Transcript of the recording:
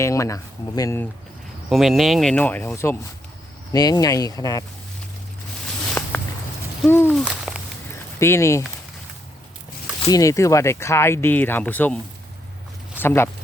งมันนะบ่แม่นแหนงน้อยๆท่านผู้ชม แหนงใหญ่ขนาด ปีนี้ถือว่าได้ขายดีท่านผู้ชม สำหรับ